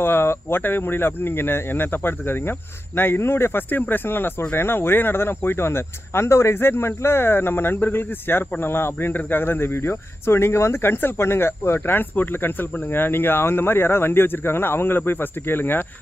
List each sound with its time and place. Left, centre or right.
0.0 s speech: left